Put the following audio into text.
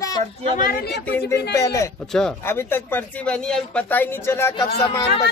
पर्चियाँ बनी थी 3 दिन पहले। अच्छा। अभी तक पर्ची बनी, अभी पता ही नहीं चला कब सामान।